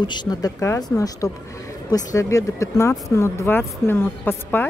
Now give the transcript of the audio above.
Научно доказано, чтобы после обеда 15 минут, 20 минут поспать.